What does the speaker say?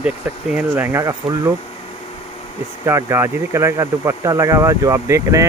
देख सकते हैं लहंगा का फुल लुक, इसका गाजरी कलर का दुपट्टा लगा हुआ है जो आप देख रहे हैं।